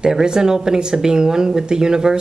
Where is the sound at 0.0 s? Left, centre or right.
Centre.